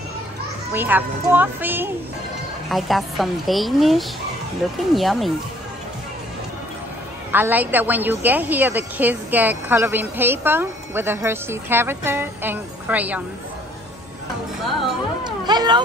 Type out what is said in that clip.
We have coffee. I got some Danish, looking yummy. I like that when you get here, the kids get coloring paper with a Hershey character and crayons. Hello. Hello.